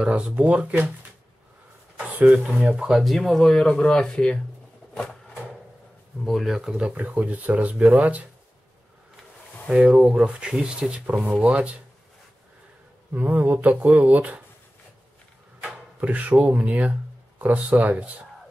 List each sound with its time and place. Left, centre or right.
0.0 s speech: centre
2.0 s a sound: right
2.8 s speech: centre
4.9 s a sound: centre
6.2 s speech: centre
6.8 s speech: centre
9.7 s speech: centre
13.1 s speech: right
15.6 s speech: right